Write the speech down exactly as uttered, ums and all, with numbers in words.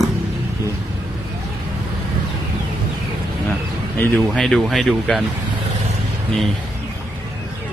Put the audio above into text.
นะให้ดูให้ดูให้ดูกัน นี่